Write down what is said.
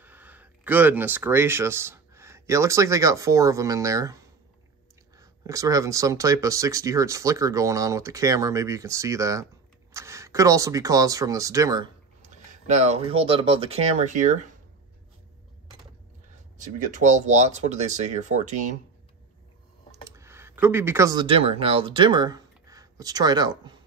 Goodness gracious. Yeah, it looks like they got 4 of them in there. Looks we're having some type of 60 hertz flicker going on with the camera. Maybe you can see that. Could also be caused from this dimmer. Now, we hold that above the camera here. See, we get 12 watts. What do they say here? 14. Could be because of the dimmer. Now, the dimmer, let's try it out.